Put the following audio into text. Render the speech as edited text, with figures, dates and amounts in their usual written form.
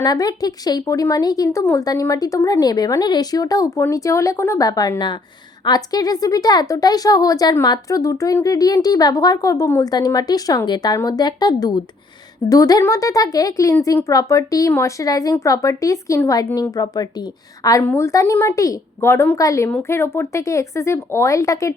বানাবে ঠিক সেই পরিমাণেই কিন্তু মুলতানি মাটি তোমরা নেবে, মানে রেশিওটা উপর নিচে হলে কোনো ব্যাপার না। আজকের রেসিপিটা এতটাই সহজ আর মাত্র দুটো ইনগ্রিডিয়েন্টই ব্যবহার করব মুলতানি মাটির সঙ্গে, তার মধ্যে একটা দুধ। দুধের মধ্যে থাকে cleansing property, moisturising property, skin whitening property. আর মুলতানি মাটি গরমকালে মুখের ওপর থেকে এক্সেসিভ অয়েলটাকে